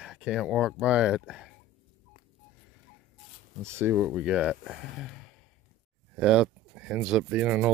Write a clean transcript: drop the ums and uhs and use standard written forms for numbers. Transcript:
Can't walk by it. Let's see what we got. That ends up being an